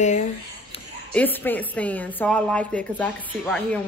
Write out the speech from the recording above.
It's fenced in, so I like that because I can sit right here and